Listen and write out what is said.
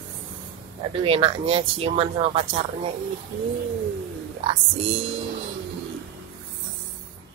Aduh, enaknya ciuman sama pacarnya. Ih, asik.